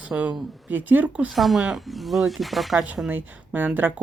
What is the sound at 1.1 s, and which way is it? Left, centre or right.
Speech, right.